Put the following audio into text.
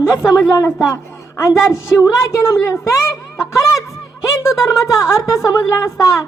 समजला नसता. आणि जर शिवराय जन्मले नसते तर खरंच हिंदू धर्माचा अर्थ समजला नसता.